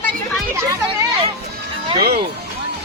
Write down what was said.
Go!